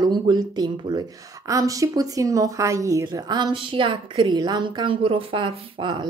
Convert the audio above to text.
Lungul timpului. Am și puțin mohair, am și acril, am canguro farfal,